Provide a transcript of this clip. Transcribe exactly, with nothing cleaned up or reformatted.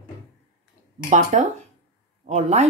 Butter or lime.